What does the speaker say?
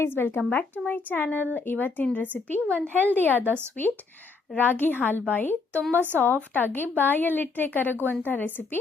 Welcome back to my channel. ಇವತ್ತಿನ recipe ಒಂದು ಹೆಲ್ದಿಯಾದ sweet ರಾಗಿ ಹಾಲ್ಬಾಯಿ. ತುಂಬ ಸಾಫ್ಟಾಗಿ ಬಾಯಲ್ಲಿಟ್ಟರೆ ಕರಗುವಂಥ ರೆಸಿಪಿ.